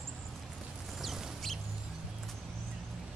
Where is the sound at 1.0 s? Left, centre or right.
Centre.